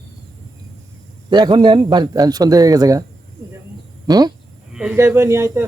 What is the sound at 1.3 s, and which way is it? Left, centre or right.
A man's voice, centre.